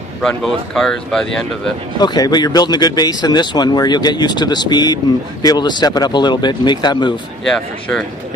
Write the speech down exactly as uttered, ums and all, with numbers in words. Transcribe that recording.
run both cars by the end of it. Okay, but you're building a good base in this one where you'll get used to the speed and be able to step it up a little bit and make that move. Yeah, for sure.